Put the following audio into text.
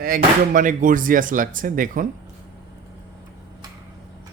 একদম মানে গর্জিয়াস লাগছে দেখুন।